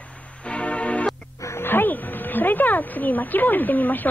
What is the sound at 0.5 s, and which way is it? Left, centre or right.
Music, left.